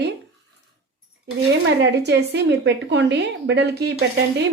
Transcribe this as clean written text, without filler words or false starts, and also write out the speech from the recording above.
ఇది మరి రెడీ చేసి మీరు పెట్టుకోండి, బిడ్డలకి పెట్టండి.